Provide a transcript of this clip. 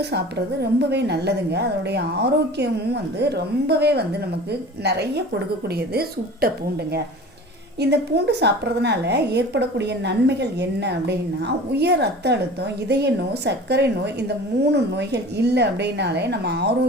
சாப்பிட்றது ரொம்பவே நல்லதுங்க. அதனுடைய ஆரோக்கியமும் வந்து ரொம்பவே வந்து நமக்கு நிறைய கொடுக்கக்கூடியது சுட்ட பூண்டுங்க. இந்த பூண்டு சாப்பிட்றதுனால ஏற்படக்கூடிய நன்மைகள் என்ன அப்படின்னா, உயர் ரத்த அழுத்தம், இதய நோய், சர்க்கரை நோய், இந்த 3 நோய்கள் இல்லை அப்படின்னாலே நம்ம